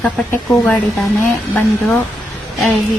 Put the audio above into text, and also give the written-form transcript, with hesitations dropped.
ಸಿಕ್ಕಾಪಟ್ಟೆ ಕೂಗಾಡಿದ್ದಾನೆ ಬಂದು.